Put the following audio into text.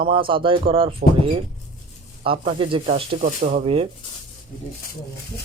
নামাজ আদায় করার পরে আপনাকে যে কাজটি করতে হবে।